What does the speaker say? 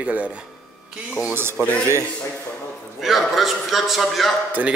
Galera, como vocês podem ver. Viado, parece um filhote de sabiá. Tô.